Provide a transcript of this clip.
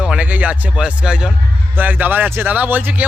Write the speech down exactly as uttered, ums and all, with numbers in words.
অনেকেই যাচ্ছে, বয়স্ক একজন। তো এক দাদা যাচ্ছে। দাদা বলছি, কে?